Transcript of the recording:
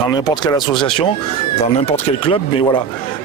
Dans n'importe quelle association, dans n'importe quel club, mais voilà.